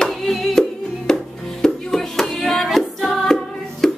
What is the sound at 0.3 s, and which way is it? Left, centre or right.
Music, centre.